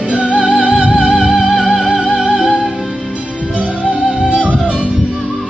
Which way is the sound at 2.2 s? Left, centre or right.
Right.